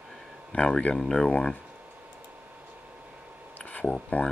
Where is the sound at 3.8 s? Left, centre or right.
Left.